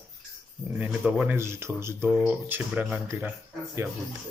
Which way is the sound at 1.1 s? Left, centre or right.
Centre.